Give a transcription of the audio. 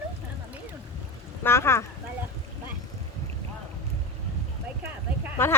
มาค่ะ ไปเลยไป ไปค่ะไปค่ะ มา